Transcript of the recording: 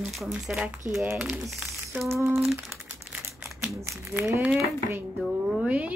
Como será que é isso? Vamos ver. Vem dois.